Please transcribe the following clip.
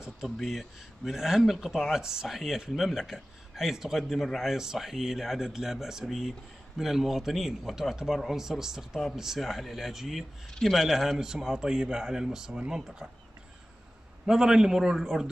الطبية من أهم القطاعات الصحية في المملكة، حيث تقدم الرعاية الصحية لعدد لا بأس به من المواطنين، وتعتبر عنصر استقطاب للسياحة العلاجية لما لها من سمعة طيبة على المستوى المنطقة. نظرا لمرور الأردن.